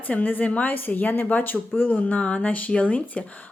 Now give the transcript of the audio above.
Цим не займаюся, я не бачу пилу на нашій ялинці.